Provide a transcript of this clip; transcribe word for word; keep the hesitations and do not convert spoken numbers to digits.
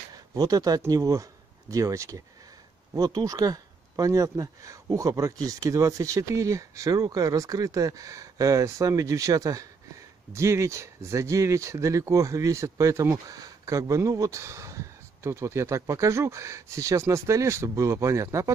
Вот это от него девочки. Вот ушко, понятно. Ухо практически двадцать четыре, широкое, раскрытое. Э, сами девчата девять за девять далеко весят, поэтому как бы, ну вот, тут вот я так покажу. Сейчас на столе, чтобы было понятно. А потом